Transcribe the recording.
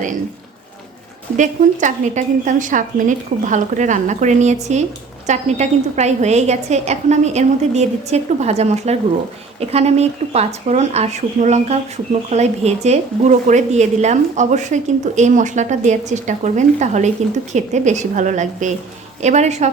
দেখুন, চাটনিটা কিন্তু আমি 7 মিনিট খুব ভালো করে রান্না করে নিয়েছি। চাটনিটা কিন্তু প্রায় হয়েই গেছে। এখন আমি এর মধ্যে দিয়ে দিচ্ছি একটু ভাজা মশলার গুঁড়ো। এখানে আমি একটু পাঁচফোড়ন আর শুকনো লঙ্কা শুকনো খোলায় ভেজে গুঁড়ো করে দিয়ে দিলাম। অবশ্যই কিন্তু এই মশলাটা দেওয়ার চেষ্টা করবেন, তাহলেই কিন্তু খেতে বেশি ভালো লাগবে। এবারে সব